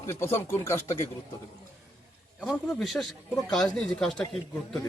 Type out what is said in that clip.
আপনি প্রথম কোন কাজটাকে গুরুত্ব দেবেন? এমন কোনো বিশেষ কোনো কাজ নেই যে কাজটা কি গুরুত্ব দেবে।